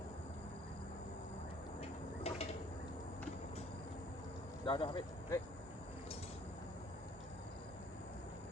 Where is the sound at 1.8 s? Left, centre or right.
Left.